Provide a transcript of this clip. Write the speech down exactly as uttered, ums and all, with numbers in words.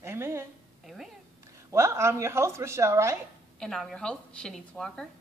Amen. Amen. Well, I'm your host, Rochelle Wright. And I'm your host, Shanice Walker.